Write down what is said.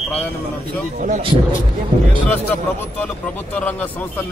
ప్రాధాన్యమైన అంశం. కేంద్ర రాష్ట్ర ప్రభుత్వాలు ప్రభుత్వ రంగ సంస్థలు.